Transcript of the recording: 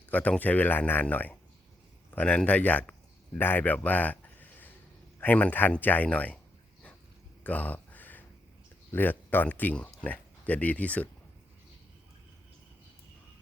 ก็ต้องใช้เวลานานหน่อย เพราะนั้นถ้าอยากได้แบบว่า ให้มันทันใจหน่อย ก็ เลือกตอนกิ่งนะจะดีที่สุด